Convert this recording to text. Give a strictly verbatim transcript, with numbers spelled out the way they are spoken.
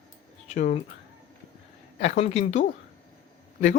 চলুন, এখন কিন্তু দেখুন।